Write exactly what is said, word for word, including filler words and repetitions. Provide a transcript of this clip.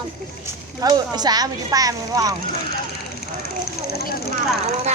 เออสามจะแป้มันรอง.